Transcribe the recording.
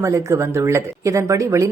அமலுக்கு வந்துள்ளது. இதன்படி.